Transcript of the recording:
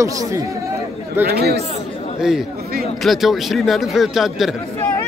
60 460. اي 23,000 تاع الدرهم.